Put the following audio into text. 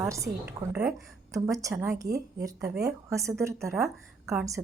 ಆರಿಸಿ ಇಟ್ಕೊಂಡ್ರೆ ತುಂಬ ಚೆನ್ನಾಗಿ ಇರ್ತವೆ, ಹೊಸದ್ರ ಥರ ಕಾಣಿಸುತ್ತೆ.